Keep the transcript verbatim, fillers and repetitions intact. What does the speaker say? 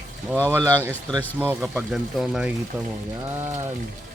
Mawawala ang stress mo kapag ganito ang nakikita mo. Yan.